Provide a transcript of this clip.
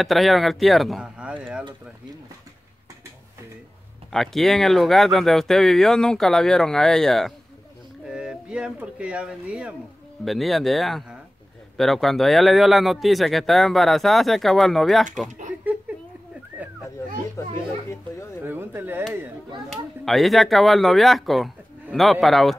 Trajeron el tierno. Ajá, ya lo trajimos. Sí. Aquí en el lugar donde usted vivió nunca la vieron a ella. Bien, porque ya veníamos. Venían de allá. Ajá. Pero cuando ella le dio la noticia que estaba embarazada, se acabó el noviazgo. Adiosito, así lo quito yo, digo. Pregúntele a ella. Ahí se acabó el noviazgo. No, para usted.